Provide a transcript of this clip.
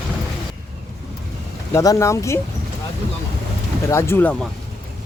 দাদার নাম কি? রাজু লামা।